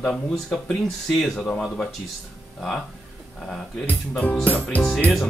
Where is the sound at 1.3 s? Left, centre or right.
Centre.